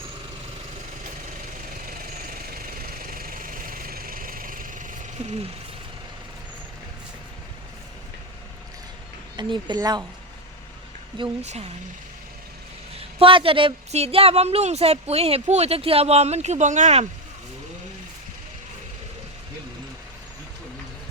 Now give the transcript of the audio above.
อันนี้เป็นเหล้า ยุ้งฉาง พ่อจะได้ฉีดยาบำรุงใส่ปุ๋ยให้ผู้จักเทื่อบ่มันคือบ่งาม